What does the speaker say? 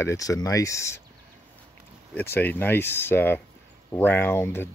It's a nice round